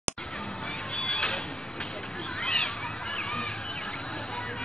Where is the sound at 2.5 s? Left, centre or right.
Left.